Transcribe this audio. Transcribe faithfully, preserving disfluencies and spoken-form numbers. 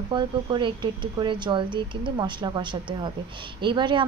অল্প অল্প করে একটু একটু করে জল দিয়ে কিন্তু মশলা কষাতে হবে। এইবারে।